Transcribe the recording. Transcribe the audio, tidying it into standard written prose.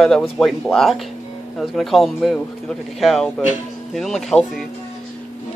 That was white and black. I was gonna call him Moo. He looked like a cow, but he didn't look healthy.